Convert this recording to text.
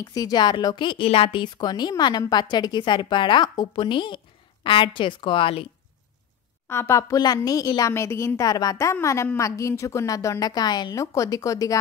Mixie జార్లోకి ఇలా తీసుకొని మనం పచ్చడికి సరిపడా ఉప్పుని యాడ్ చేసుకోవాలి. ఆ పప్పులన్నీ ఇలా మెదిగిన తర్వాత మనం మగ్గించుకున్న దొండకాయలను కొద్ది కొద్దిగా.